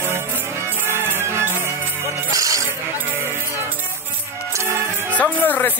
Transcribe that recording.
Son los